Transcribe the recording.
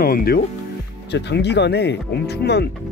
나왔는데요? 진짜 단기간에 엄청난.